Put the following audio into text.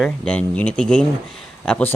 Then unity gain. Tapos.